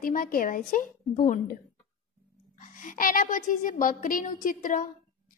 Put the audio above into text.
કહેવાય છે ભૂંડ. એના પછી છે બકરીનું ચિત્ર.